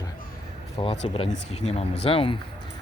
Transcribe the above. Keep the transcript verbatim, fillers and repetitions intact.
W Pałacu Branickich nie ma muzeum.